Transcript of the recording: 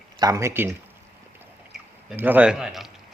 ตำให้กิน แล้วก็ หน่อยเนาะ